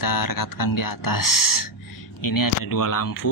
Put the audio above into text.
Kita rekatkan di atas. Ini ada dua lampu.